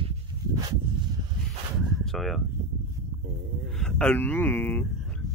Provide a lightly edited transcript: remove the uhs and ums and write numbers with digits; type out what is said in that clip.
So yeah.